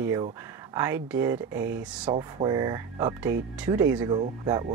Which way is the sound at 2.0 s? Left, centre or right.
Centre.